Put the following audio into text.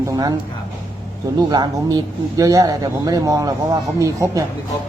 ตรงนั้น ครับ ส่วนลูกหลานผมมีเยอะแยะเลยแต่ผมไม่ได้มองหรอกเพราะว่าเขามีครบเนี่ย มีครบ